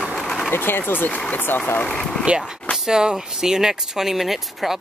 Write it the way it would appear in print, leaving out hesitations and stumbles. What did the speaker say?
It cancels itself out. Yeah. So, see you next 20 minutes, probably.